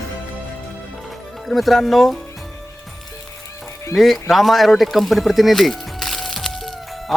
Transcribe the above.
मित्रांनो, मी Rama agrotech company प्रतिनिधी.